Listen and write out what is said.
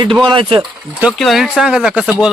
नीट बोलायचं, टोकीला नीट सांगायचं कसं बोल.